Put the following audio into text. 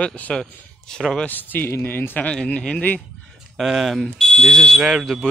Shravasti in Hindi. This is where the